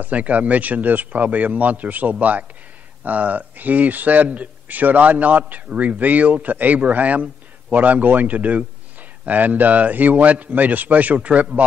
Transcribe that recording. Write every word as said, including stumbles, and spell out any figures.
I think I mentioned this probably a month or so back. Uh, he said, should I not reveal to Abraham what I'm going to do? And uh, he went, made a special trip by.